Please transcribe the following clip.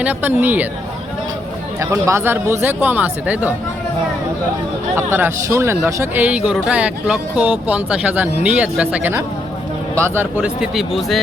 আপনার নিয়ত, এখন বাজার বুঝে কম আছে, তাই তো? আপনারা শুনলেন দর্শক, এই গরুটা 1,50,000 নিয়ত বেচা কেনা, বাজার পরিস্থিতি বুঝে।